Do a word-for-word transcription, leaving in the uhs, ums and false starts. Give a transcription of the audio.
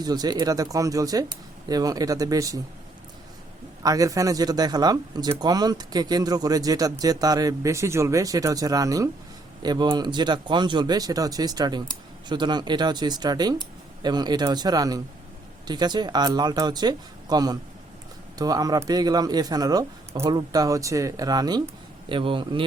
জ্বলছে, এটাতে কম জ্বলছে এবং এটাতে বেশি। আগের ফ্যানে যেটা দেখালাম যে কমনকে কেন্দ্র করে যেটা যে তারে বেশি জ্বলবে সেটা হচ্ছে রানিং এবং যেটা কম জ্বলবে সেটা হচ্ছে স্টার্টিং। সুতরাং এটা হচ্ছে স্টার্টিং এবং এটা হচ্ছে রানিং, ঠিক আছে? আর লালটা হচ্ছে কমন। তো আমরা পেয়ে গেলাম এ ফ্যানেরও হলুদটা হচ্ছে রানিং এবং নীল।